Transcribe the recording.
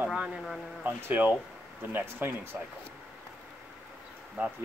Run and run and run. Until the next cleaning cycle. Not the